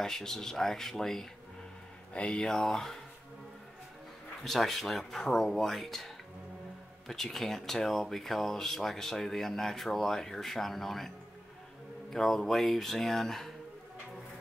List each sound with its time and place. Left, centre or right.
0.0 s speech: centre
2.5 s speech: centre
4.4 s speech: centre
12.1 s speech: centre